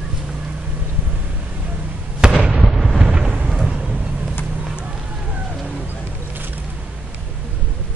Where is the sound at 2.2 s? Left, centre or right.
Right.